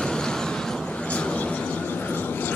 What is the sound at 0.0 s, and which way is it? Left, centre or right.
Vehicle, centre.